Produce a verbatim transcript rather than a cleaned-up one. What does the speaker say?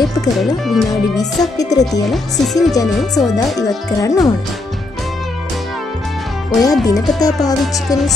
ලේප කරලා විනාඩි විස්සක් විතර තියලා සිසිල් ජලයෙන් සෝදා ඉවත් කරන්න ඕන. ඔයා දිනපතා පාවිච්චි කරන.